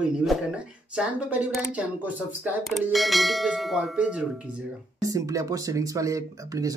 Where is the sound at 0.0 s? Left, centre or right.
Centre.